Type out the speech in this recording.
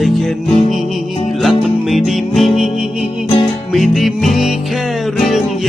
แค่นี้ รักมันไม่ได้มี ไม่ได้มีแค่เรื่อง